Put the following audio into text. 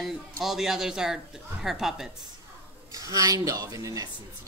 And all the others are her puppets. Kind of, in an essence.